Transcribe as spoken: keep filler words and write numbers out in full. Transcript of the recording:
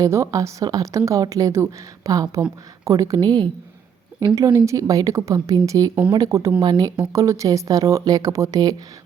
అస్సలు అర్థం కావట్లేదు. పాపం కొడుకుని ఇంట్లో నుంచి బయటకు పంపించి ఉమ్మడి కుటుంబాన్ని ముక్కలు చేస్తారో లేకపోతే.